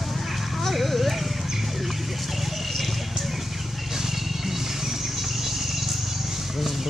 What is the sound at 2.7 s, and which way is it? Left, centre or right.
Vehicle, centre.